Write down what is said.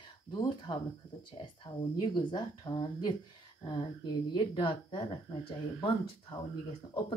دوٗر تھاونہٕ خٲطرٕ چھِ اَسہِ تھاوُن یہِ غذا ٹھانٛڈ دِتھ، کے لیے ڈھک کر رکھنا چاہیے۔ بنٛد چھُ تھاوُن، یہِ گژھِ نہٕ اوپُن۔